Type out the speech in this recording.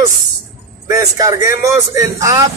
Descarguemos el app.